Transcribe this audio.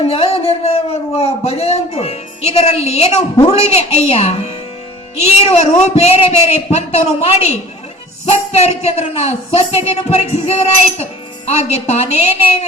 ನ್ಯಾಯ ನಿರ್ಣಯವಾಗುವ ಬಗೆಯಂತು. ಇದರಲ್ಲಿ ಏನೋ ಹುರುಳಿದೆ ಅಯ್ಯ. ಈರುವರು ಬೇರೆ ಬೇರೆ ಪಂಥವನ್ನು ಮಾಡಿ ಸತ್ಯ ಹರಿಶ್ಚಂದ್ರನ ಸತ್ಯತೆಯನ್ನು ಪರೀಕ್ಷಿಸಿದರಾಯಿತು. ಹಾಗೆ ತಾನೇ ನ್ಯಾಯ.